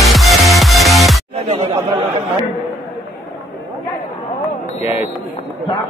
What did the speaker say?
Catch.